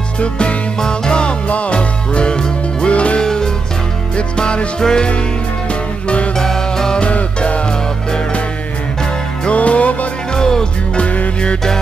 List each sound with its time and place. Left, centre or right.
0.2 s music: left
0.7 s music: centre
3.2 s music: centre
6.3 s music: centre
7.0 s music: left
9.5 s music: left
10.3 s music: centre
11.0 s music: left